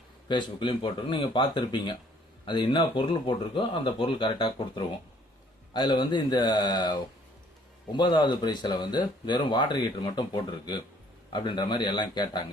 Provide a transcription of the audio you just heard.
ஃபேஸ்புக்லேயும் போட்டிருக்கோம், நீங்கள் பார்த்துருப்பீங்க. அது என்ன பொருள் போட்டிருக்கோ அந்த பொருள் கரெக்டாக கொடுத்துருவோம். அதில் வந்து இந்த 9வது ப்ரைஸில் வந்து வெறும் வாட்டர் ஹீட்டர் மட்டும் போட்டிருக்கு அப்படின்ற மாதிரி எல்லாம் கேட்டாங்க.